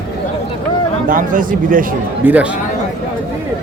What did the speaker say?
দাম চাইছি 82। 82।